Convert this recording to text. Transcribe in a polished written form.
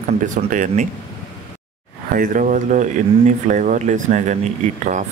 కనిపిస్తుంటాయి అన్నీ. హైదరాబాద్లో ఎన్ని ఫ్లైఓవర్లు వేసినా కానీ ఈ ట్రాఫిక్.